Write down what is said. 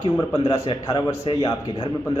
की उम्र 15 से 18 वर्ष है या आपके घर में 15।